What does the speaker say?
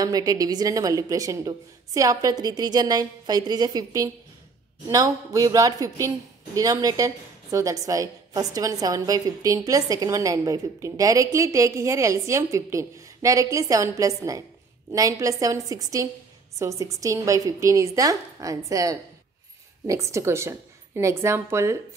Denominator division and multiplication do. See, after 3 3 are 9, 5 3 are 15. Now we brought 15 denominator. So that's why first one 7 by 15 plus second one 9 by 15. Directly take here LCM 15. Directly 7 plus 9. 9 plus 7 16. So 16 by 15 is the answer. Next question. In example